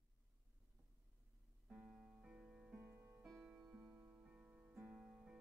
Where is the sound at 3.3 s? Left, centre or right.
Centre.